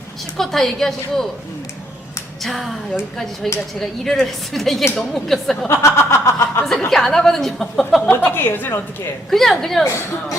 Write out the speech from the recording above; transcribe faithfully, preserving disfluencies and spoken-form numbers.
실컷 다 얘기하시고 자, 여기까지 저희가 제가 일 회를 했습니다. 이게 너무 웃겼어요. 요새 그렇게 안 하거든요. 어떻게 요새는 어떻게 해? 그냥 그냥.